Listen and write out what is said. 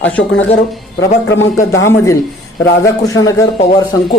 अशोकनगर प्रभाग क्रमांक 10 मधील राधाकृष्णनगर पवार संकुल.